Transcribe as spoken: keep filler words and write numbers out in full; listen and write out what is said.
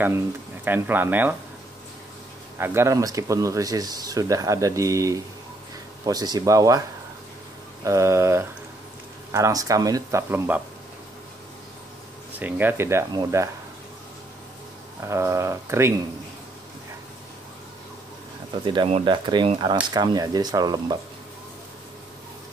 Kain flanel agar meskipun nutrisi sudah ada di posisi bawah, eh, arang sekam ini tetap lembab sehingga tidak mudah eh, kering atau tidak mudah kering arang sekamnya, jadi selalu lembab.